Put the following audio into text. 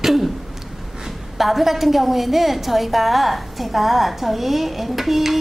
Marble 같은 경우에는 제가 저희 MP.